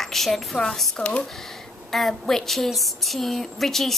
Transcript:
Action for our school, which is to reduce